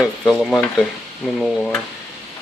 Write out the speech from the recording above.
Елементи минулого.